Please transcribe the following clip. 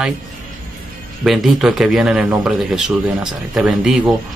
Bendito el que viene en el nombre de Jesús de Nazaret. Te bendigo.